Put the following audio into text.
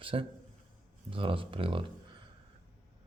Все. Зараз прилад.